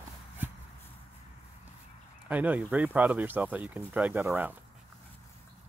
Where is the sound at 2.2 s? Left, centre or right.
Centre.